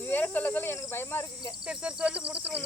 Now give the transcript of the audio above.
வேற சொல்ல சொல்ல எனக்கு பயமா இருக்குங்க. சரி சரி சொல்லு, முடிச்சிருவோம்.